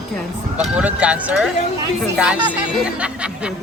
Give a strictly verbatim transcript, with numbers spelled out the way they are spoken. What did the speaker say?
Cancer. Bacolod Cancer? Cancer.